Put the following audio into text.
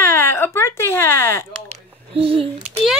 A birthday hat. Yeah.